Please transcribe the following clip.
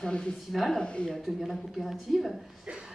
Faire le festival et à tenir la coopérative.